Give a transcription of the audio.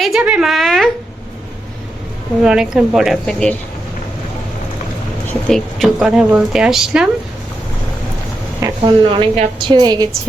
যাবে মা। অনেকক্ষণ পরে আপনাদের সাথে একটু কথা বলতে আসলাম। এখন অনেক রাত্রি হয়ে গেছে।